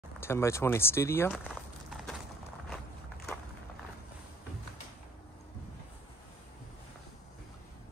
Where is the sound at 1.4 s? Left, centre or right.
Centre.